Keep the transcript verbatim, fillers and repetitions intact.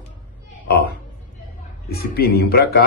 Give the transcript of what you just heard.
Ó, esse pininho pra cá.